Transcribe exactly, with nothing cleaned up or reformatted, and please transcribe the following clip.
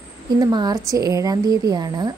ഇന്ന് മാർച്ച് ഏഴാം തീയതിയാണ്.